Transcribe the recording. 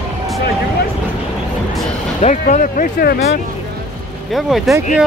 Thanks, brother. Appreciate it, man. Giveaway. Thank you.